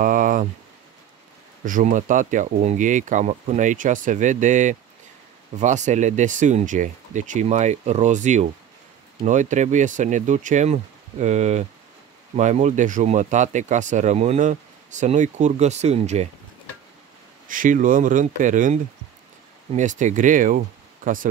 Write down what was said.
La jumătatea unghiei, cam până aici se vede vasele de sânge, deci e mai roziu. Noi trebuie să ne ducem mai mult de jumătate ca să rămână, să nu-i curgă sânge. Și luăm rând pe rând. Îmi este greu ca să